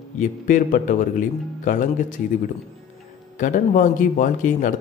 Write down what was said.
எப்பேற்பட்டவர்களையும் கலங்கச் செய்துவிடும். கடன் வாங்கி வாழ்க்கையை நடத்த.